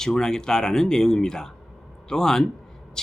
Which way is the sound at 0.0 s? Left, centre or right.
Centre.